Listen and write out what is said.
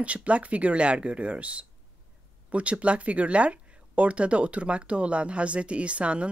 Çıplak figürler görüyoruz. Bu çıplak figürler ortada oturmakta olan Hazreti İsa'nın